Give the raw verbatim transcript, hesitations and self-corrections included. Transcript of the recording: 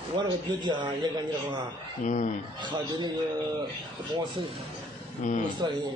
我那个表弟啊，也干你的啊，嗯，他的那个帮我手，嗯。十来个人。